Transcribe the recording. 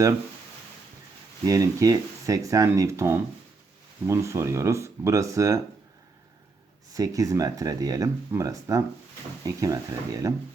Diyelim ki 80 Newton. Bunu soruyoruz. Burası 8 metre diyelim. Burası da 2 metre diyelim.